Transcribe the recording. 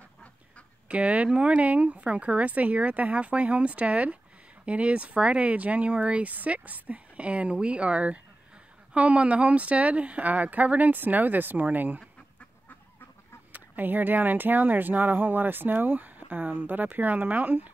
Good morning from Carissa here at the Halfway Homestead. It is Friday, January 6th, and we are home on the homestead, covered in snow this morning. I hear down in town there's not a whole lot of snow, but up here on the mountain,